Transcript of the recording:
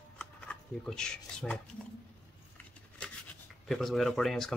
ये कुछ इसमें पेपर्स वगैरह पड़े हैं। इसका।